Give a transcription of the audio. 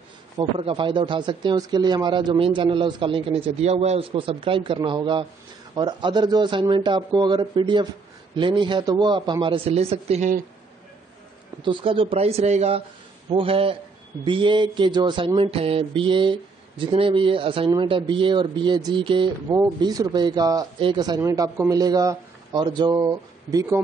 Offer का फ़ायदा उठा सकते हैं। उसके लिए हमारा जो मेन चैनल है उसका लिंक नीचे दिया हुआ है, उसको सब्सक्राइब करना होगा। और अदर जो असाइनमेंट आपको अगर PDF लेनी है तो वो आप हमारे से ले सकते हैं। तो उसका जो प्राइस रहेगा वो है BA के जो असाइनमेंट हैं, BA जितने भी असाइनमेंट है BA और BAG के, वो 20 रुपये का एक असाइनमेंट आपको मिलेगा। और जो BCom।